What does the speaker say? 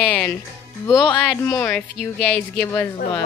And we'll add more if you guys give us love.